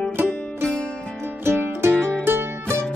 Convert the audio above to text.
(no speech)